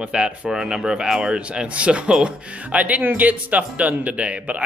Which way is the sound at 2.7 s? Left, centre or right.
Right.